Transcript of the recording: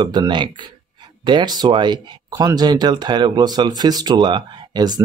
Of the neck. That's why congenital thyroglossal fistula is